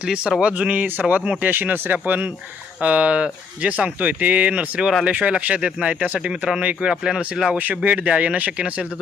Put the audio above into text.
सर्वात जुनी, सर्वात मोठी अशी नर्सरी आपण जे सांगतोय ते नर्सरीवर आल्याशिवाय लक्षात येत नाही. त्यासाठी मित्रांनो, एक वेळ आपल्या नर्सरीला अवश्य भेट द्या. येणं शक्य नसेल तर.